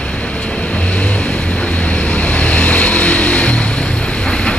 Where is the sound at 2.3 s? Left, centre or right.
Left.